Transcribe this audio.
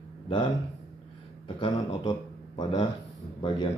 Dan tekanan otot pada bagian.